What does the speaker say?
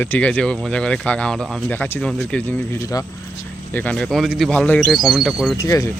ঠিক আছে, ও মজা করে খাক। আমি দেখাচ্ছি তোমাদেরকে এই জিনিস ভিডিওটা এখানে। তোমাদের যদি ভালো লাগে থাকে কমেন্টটা করবে, ঠিক আছে।